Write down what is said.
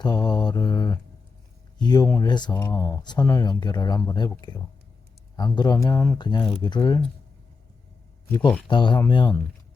이용을 해서 선을 연결을 한번 해볼게요. 안 그러면 그냥 여기를 이거 없다 하면.